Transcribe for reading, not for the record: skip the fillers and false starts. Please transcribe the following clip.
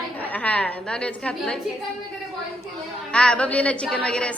हा, नॉनव्हेज खात नाही. चिकन वगैरे बॉईल केले. हा, बबलीनं चिकन वगैरे.